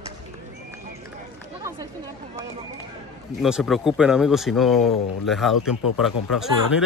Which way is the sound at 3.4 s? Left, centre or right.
Centre.